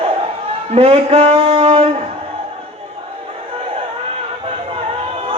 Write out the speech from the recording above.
Maker.